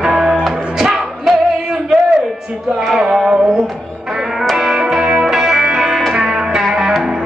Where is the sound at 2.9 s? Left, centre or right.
Centre.